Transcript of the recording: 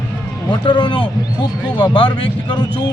વોટરોનો ખૂબ ખૂબ આભાર વ્યક્ત કરું છું.